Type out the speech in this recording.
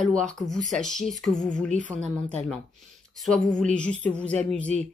Falloir que vous sachiez ce que vous voulez fondamentalement. Soit vous voulez juste vous amuser.